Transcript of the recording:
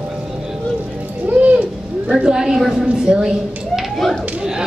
We're glad you were from Philly.